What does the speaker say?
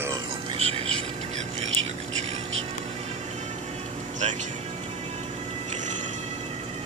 I hope he sees fit to give me a second chance. Thank you. Yeah.